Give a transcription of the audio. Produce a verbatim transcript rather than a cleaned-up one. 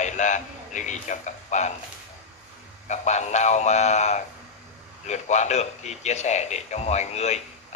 Là lưu ý cho các bạn, các bạn nào mà lướt qua được thì chia sẻ để cho mọi người.